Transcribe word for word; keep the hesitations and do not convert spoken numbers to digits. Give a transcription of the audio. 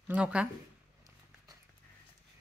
Ну-ка.